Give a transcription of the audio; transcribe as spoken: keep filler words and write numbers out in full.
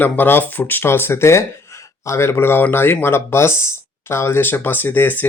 Number of food stalls అయితే అవైలబుల్గా ఉన్నాయి. మన బస్ ట్రావెల్ చేసే బస్ ఇదే.